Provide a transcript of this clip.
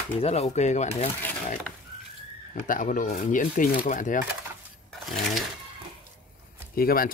Thì rất là ok, các bạn thấy không? Đấy. Nó tạo cái độ nhuyễn kinh không các bạn thấy không? Đấy. Khi các bạn.